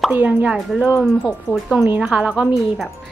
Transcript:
เตียงใหญ่ไปเริ่ม 6 ฟุตตรงนี้นะคะ แล้วก็มีแบบ